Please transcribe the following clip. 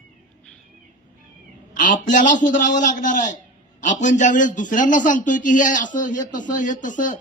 आपल्याला सुधारावं लागणार आहे. आपण ज्यावेळेस दुसऱ्यांना सांगतोय की हे असं, हे तसं, हे तसं.